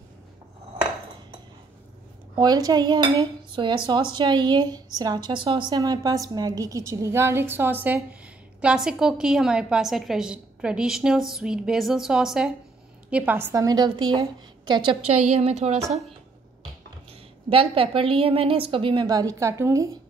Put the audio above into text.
Oil चाहिए हमें, soya sauce चाहिए, सिराचा सॉस है हमारे पास, मैगी की chilli garlic sauce है, क्लासिको की हमारे पास है traditional sweet bezel sauce है, ये पास्ता में डलती है। केचप चाहिए हमें थोड़ा सा। बेल पेपर ली है मैंने, इसको भी मैं बारीक काटूंगी।